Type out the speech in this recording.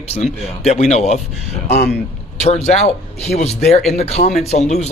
Them that we know of. Turns out he was there in the comments on Lou's.